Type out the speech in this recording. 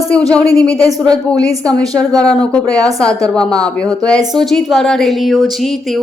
ઉજવણી નિમિત્તે Surat police commissioner દ્વારા અનોખો પ્રયાસ હાથ ધરવામાં આવ્યો હતો. એસઓજી દ્વારા રેલી યોજી તેઓ.